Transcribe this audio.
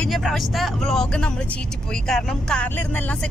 കഴിഞ്ഞ പ്രാവശ്യത്തെ വ്ളോഗ് നമ്മൾ ചീറ്റിപ്പോയി. കാരണം കാറിലിരുന്നെല്ലാം.